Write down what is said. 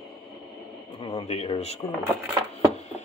And then the air screw.